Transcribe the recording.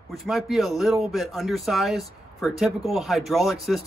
Which might be a little bit undersized for a typical hydraulic system.